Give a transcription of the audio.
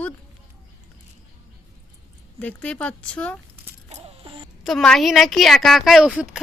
দেখতেই পাচ্ছ। তো মাহি নাকি একা একাই ওষুধ।